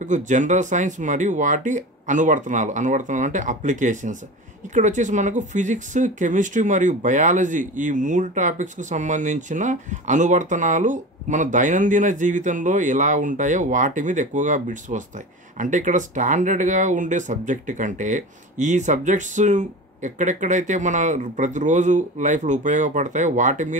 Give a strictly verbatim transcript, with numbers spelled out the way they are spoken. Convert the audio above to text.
మీకు general science మరియు వాటి అనువర్తనాలు, అనువర్తనాలు అంటే అప్లికేషన్స్. ఇక్కడ వచ్చేసి మనకు ఫిజిక్స్, కెమిస్ట్రీ మరియు బయాలజీ ఈ మూడు టాపిక్స్కు సంబంధించిన అనువర్తనాలు మన దైనందిన జీవితంలో ఎలా ఉంటాయో వాటి మీద ఎక్కువగా బిట్స్ వస్తాయి. అంటే ఇక్కడ స్టాండర్డ్గా ఉండే సబ్జెక్ట్ కంటే ఈ సబ్జెక్ట్స్ ఎక్కడెక్కడైతే మన ప్రతిరోజు లైఫ్లో ఉపయోగపడతాయో వాటి మీద.